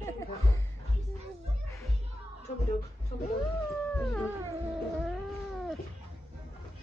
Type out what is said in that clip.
Tommy dog, Tommy dog.